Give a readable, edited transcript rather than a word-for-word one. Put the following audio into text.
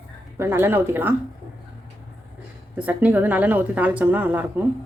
இப்போ நல்லெண்ணெய் ஊற்றிக்கலாம். இந்த சட்னிக்கு வந்து நல்லெண்ணெய் ஊற்றி தாளித்தோம்னா நல்லாயிருக்கும்.